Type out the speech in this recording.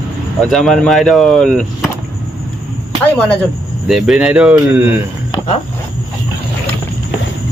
Unsa man mga idol? Ay mo na jud. Libre na idol. Ha?